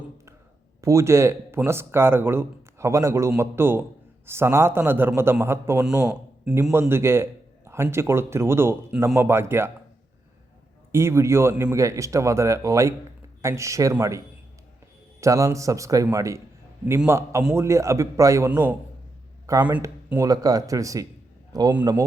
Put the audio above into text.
ಪೂಜೆ ಪುನಸ್ಕಾರಗಳು, ಹವನಗಳು ಮತ್ತು ಸನಾತನ ಧರ್ಮದ ಮಹತ್ವವನ್ನು ನಿಮ್ಮೊಂದಿಗೆ ಹಂಚಿಕೊಳ್ಳುತ್ತಿರುವುದು ನಮ್ಮ ಭಾಗ್ಯ. ಈ ವಿಡಿಯೋ ನಿಮಗೆ ಇಷ್ಟವಾದರೆ like and share ಮಾಡಿ, ಚಾನಲ್ ಸಬ್ಸ್ಕ್ರೈಬ್ ಮಾಡಿ, ನಿಮ್ಮ ಅಮೂಲ್ಯ ಅಭಿಪ್ರಾಯವನ್ನು ಕಾಮೆಂಟ್ ಮೂಲಕ ತಿಳಿಸಿ. ಓಂ ನಮೋ.